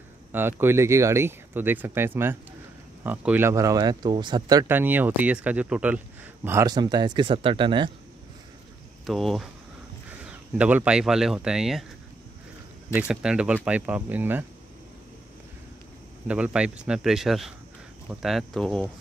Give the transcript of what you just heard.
कोयले की गाड़ी। तो देख सकते हैं इसमें कोयला भरा हुआ है। तो 70 टन ये होती है, इसका जो टोटल भार क्षमता है इसकी 70 टन है। तो डबल पाइप वाले होते हैं ये, देख सकते हैं डबल पाइप आप इनमें, डबल पाइप इसमें प्रेशर होता है। तो।